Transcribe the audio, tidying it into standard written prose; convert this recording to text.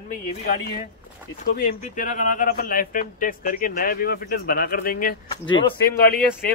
में ये भी गाड़ी है, इसको भी MP 13 कराकर अपन life time tax करके नया बीमा फिटनेस बना कर देंगे। दोनों सेम गाड़ी है, सेम।